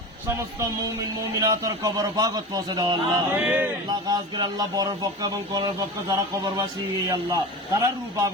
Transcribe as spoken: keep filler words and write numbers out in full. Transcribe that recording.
সমস্ত মুমিন মুমিনাতের কবর পাকত পৌঁছে দাও আল্লাহ। আল্লাহ, খাস করে আল্লাহ, বড় পক্ষ এবং করের পক্ষ যারা কবরবাসী আল্লাহ, তারা রূপা।